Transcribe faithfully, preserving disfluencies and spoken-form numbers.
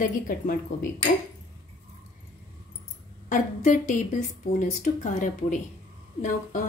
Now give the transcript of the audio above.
Cut ಮಾಡ್ಕೋಬೇಕು. ಅರ್ಧ table ಸ್ಪೂನಷ್ಟು ಖಾರ ಪುಡಿ. ನಾವು.